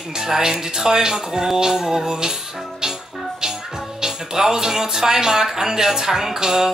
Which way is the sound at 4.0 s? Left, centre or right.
Centre.